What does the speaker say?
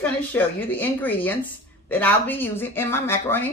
Going to show you the ingredients that I'll be using in my macaroni.